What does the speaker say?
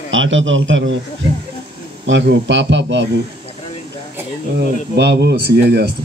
Auto తోలుతాను. మాకు పాప బాబు, బాబు CA చేస్తాడు.